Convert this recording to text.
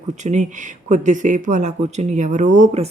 కూర్చుని కొద్దిసేపు అలా కూర్చుని ఎవరో.